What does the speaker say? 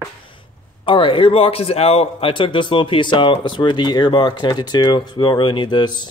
All right, airbox is out. I took this little piece out. That's where the airbox connected to, because we don't really need this.